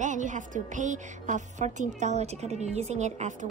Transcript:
Then you have to pay $14 to continue using it after.